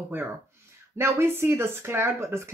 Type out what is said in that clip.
Now we see this cloud, but this